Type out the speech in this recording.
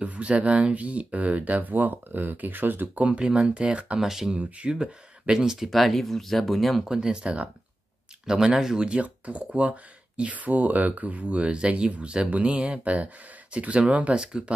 vous avez envie d'avoir quelque chose de complémentaire à ma chaîne YouTube, ben, n'hésitez pas à aller vous abonner à mon compte Instagram. Donc maintenant, je vais vous dire pourquoi il faut que vous alliez vous abonner. Hein. C'est tout simplement parce que